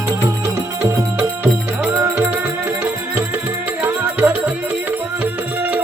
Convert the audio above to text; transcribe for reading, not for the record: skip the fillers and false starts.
આ ધરતી પર.